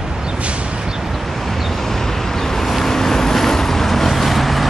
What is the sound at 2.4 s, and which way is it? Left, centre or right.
Vehicle, centre.